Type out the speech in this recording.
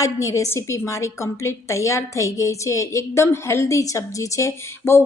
આજની રેસીપી મારી કમ્પ્લીટ તૈયાર થઈ ગઈ છે. એકદમ હેલ્ધી સબ્જી છે, બહુ.